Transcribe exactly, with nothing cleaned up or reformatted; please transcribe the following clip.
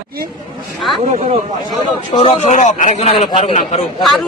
সৌরভ, সৌরভ। আরেকজন গেল ফারুক, নাম ফারুক। ফারুক।